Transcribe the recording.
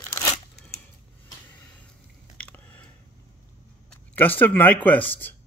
Gustav Nyquist.